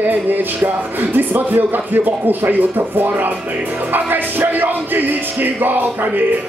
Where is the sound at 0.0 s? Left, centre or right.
Right.